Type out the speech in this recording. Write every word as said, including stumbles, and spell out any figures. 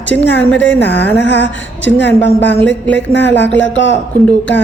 ชิ้นงานไม่ได้หนานะคะ ชิ้นงานบางๆ เล็กๆ น่ารัก แล้วก็คุณดูการ